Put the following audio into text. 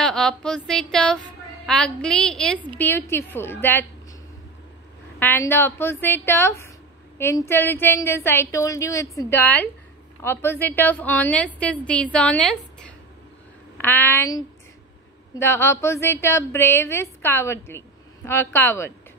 The opposite of ugly is beautiful. And the opposite of intelligent is, I told you, it's dull. Opposite of honest is dishonest. And the opposite of brave is cowardly or coward.